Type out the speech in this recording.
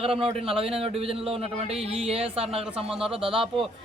నగరంలో 48వ డివిజన్లో ఉన్నటువంటి ఈ ఏఎస్ఆర్ నగర సంబంధాలు దాదాపు